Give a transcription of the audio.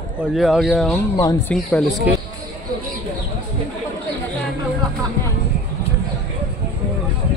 और ये आ गया हम मानसिंह पैलेस के।